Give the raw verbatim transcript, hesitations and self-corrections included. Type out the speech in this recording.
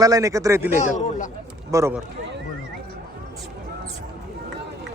Line एकत्र येतील याच्यात, बरोबर.